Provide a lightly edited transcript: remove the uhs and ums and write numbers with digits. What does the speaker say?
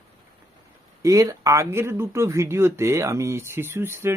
এর আগের দুটো ভিডিওতে আমি শিশু শ্রেণী।